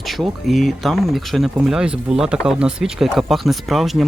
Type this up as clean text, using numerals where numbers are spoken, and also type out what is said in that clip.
І там, якщо я не помиляюсь, була така одна свічка, яка пахне справжнім.